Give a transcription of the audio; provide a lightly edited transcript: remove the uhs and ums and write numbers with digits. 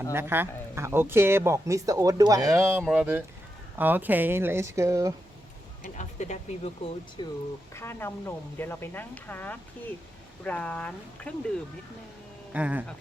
นะคะอ่ะโอเคบอกมิสเตอร์โอ๊ตด้วย Yeah, I'm ready. โอเค let's go. And after that we will go to ค่าน้ำนม เดี๋ยวเราไปนั่งพักที่ร้านเครื่องดื่มนิดนึง อ่า